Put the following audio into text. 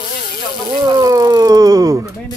Oh.